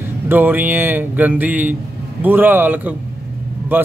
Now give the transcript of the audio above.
डोरियाँ गंदी, बुरा हाल। बस।